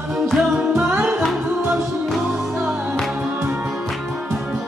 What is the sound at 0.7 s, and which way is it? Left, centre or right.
Music, right.